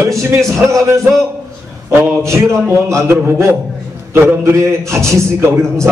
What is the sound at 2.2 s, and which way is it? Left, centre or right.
A man's voice, right.